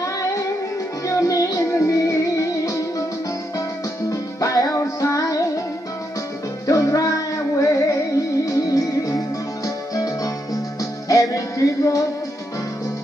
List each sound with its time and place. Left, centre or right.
0.0 s music: left
4.1 s music: left
6.7 s music: left